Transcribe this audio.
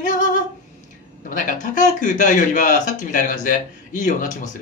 よ。でもなんか高く歌うよりはさっきみたいな感じでいいような気もする。